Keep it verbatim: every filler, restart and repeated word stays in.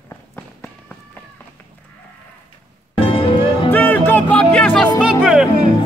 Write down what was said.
Tylko papieża stopy!